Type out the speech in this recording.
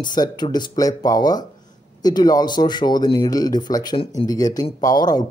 Set to display power, it will also show the needle deflection indicating power output.